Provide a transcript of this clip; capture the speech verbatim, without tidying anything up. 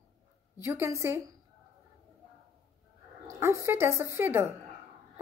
You can say, I'm fit as a fiddle.